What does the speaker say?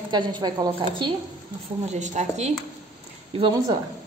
Que a gente vai colocar aqui, a forma já está aqui. E vamos lá.